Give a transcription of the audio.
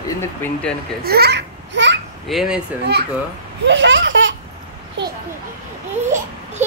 ఎందుకు ఇంటానికి వేసావు? ఏం వేసావు ఎందుకో?